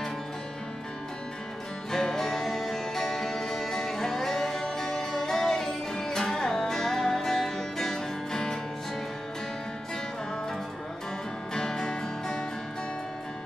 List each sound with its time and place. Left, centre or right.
1.9 s music: centre
11.5 s music: centre